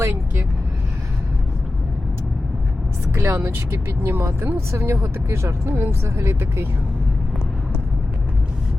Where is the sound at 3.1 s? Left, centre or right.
Right.